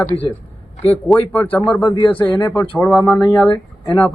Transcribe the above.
આપી છે કે કોઈ પણ ચમરબંધી હશે એને પણ છોડવામાં નહીં આવે, એના.